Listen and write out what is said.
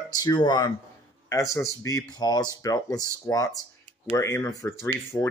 Two on SSB pause beltless squats. We're aiming for 340.